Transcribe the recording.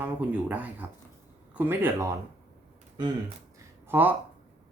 ว่าคุณอยู่ได้ครับ คุณไม่เดือดร้อน เพราะ